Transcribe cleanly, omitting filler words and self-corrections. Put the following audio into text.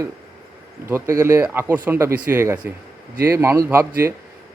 ধরতে গেলে আকর্ষণটা বেশি হয়ে গেছে, যে মানুষ ভাবছে।